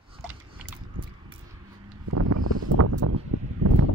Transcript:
(no speech)